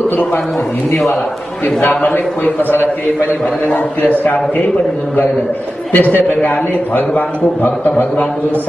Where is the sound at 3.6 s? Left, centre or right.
Left.